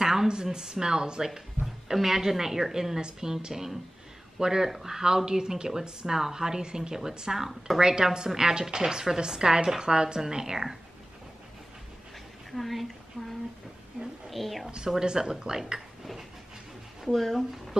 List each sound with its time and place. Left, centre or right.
0.0 s a sound: centre
0.3 s speech: right
1.2 s speech: centre
3.0 s speech: right
3.3 s speech: centre
7.3 s speech: centre
7.8 s speech: right
12.4 s speech: centre
14.3 s speech: centre
15.0 s speech: right
17.1 s speech: centre